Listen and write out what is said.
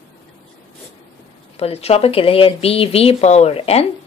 Polytropic اللي هي ال PV power N.